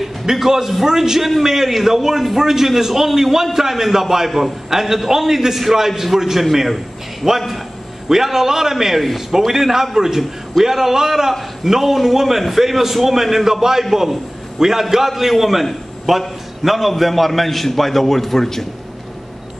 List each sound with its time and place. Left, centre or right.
0.3 s a man's voice: centre